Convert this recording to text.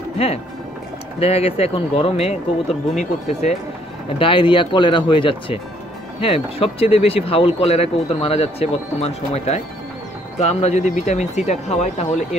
হ্যাঁ, দেখা গেছে এখন গরমে কবুতর বমি করতেছে, ডায়রিয়া কলেরা হয়ে যাচ্ছে। হ্যাঁ, সবচেয়ে বেশি ফাউল কলেরা কবুতর মারা যাচ্ছে বর্তমান সময়টায়। তো আমরা যদি ভিটামিন সিটা খাওয়াই তাহলে।